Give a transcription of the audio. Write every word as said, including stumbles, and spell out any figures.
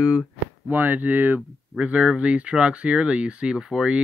Wanted to reserve these trucks here that you see before you.